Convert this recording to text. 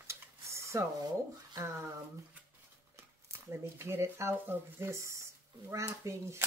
So let me get it out of this wrapping.